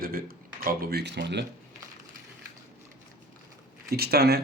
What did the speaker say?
Bir kablo büyük ihtimalle. İki tane.